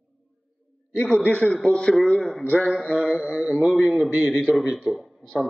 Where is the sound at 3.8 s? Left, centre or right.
Centre.